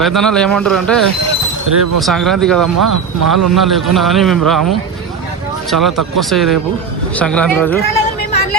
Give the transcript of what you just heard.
రైతన్నలు ఏమంటారు అంటే, రేపు సంక్రాంతి కదమ్మా, మాలు ఉన్నా లేకున్నా కానీ మేము రాము, చాలా తక్కువ వస్తాయి రేపు సంక్రాంతి రోజు.